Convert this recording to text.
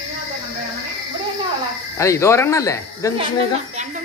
അല്ല, ഇത് ഒരെണ്ണല്ലേ? ഇതെന്ത് സ്നേഹ?